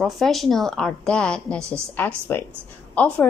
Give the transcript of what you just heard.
Professional are that nurses experts offer.